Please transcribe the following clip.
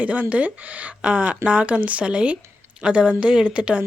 இது வந்து நாகன் சிலை. அதை வந்து எடுத்துகிட்டு வந்து.